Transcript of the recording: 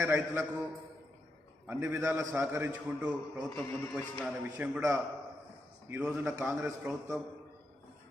రైతులకు అన్ని విధాలా సహకరించుకుంటూ ప్రభుత్వం ముందుకు వచ్చింది అనే విషయం కూడా ఈ రోజున కాంగ్రెస్ ప్రభుత్వం.